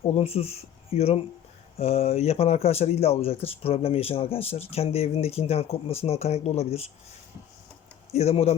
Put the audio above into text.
Olumsuz yorum yapan arkadaşlar illa olacaktır. Problem yaşayan arkadaşlar. Kendi evindeki internet kopmasından kaynaklı olabilir. Ya da modem.